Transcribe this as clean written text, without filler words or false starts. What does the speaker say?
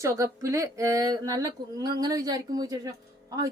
ചുകപ്പില് നല്ല ഇങ്ങനെ വിചാരിക്കുമ്പോൾ വിചാരിച്ചു ആ.